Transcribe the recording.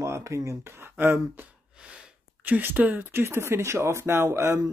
My opinion. Just to finish it off now,